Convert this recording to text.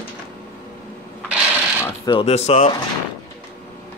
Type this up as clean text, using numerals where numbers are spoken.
I fill this up.